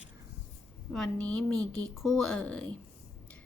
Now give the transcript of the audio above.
วันนี้มีกี่คู่เอ่ย